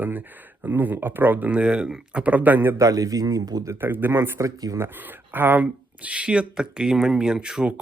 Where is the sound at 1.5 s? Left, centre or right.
Right.